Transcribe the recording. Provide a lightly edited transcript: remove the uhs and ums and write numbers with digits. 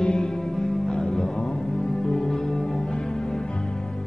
I long for.